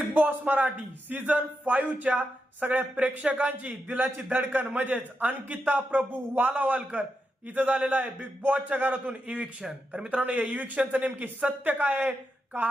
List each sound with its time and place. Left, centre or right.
0.1 s a man's voice: right
9.6 s speech: right
10.1 s a man's voice: right